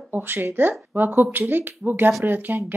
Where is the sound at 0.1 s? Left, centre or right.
Right.